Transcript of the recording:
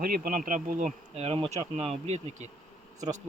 Горі, бо нам треба було рамочок на облітники. З.